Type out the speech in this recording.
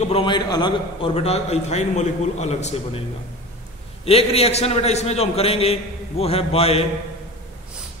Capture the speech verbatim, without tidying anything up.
Bromide अलग और बेटा इथाइन मॉलिक्यूल अलग से बनेगा। एक रिएक्शन बेटा इसमें जो हम करेंगे वो है बाय।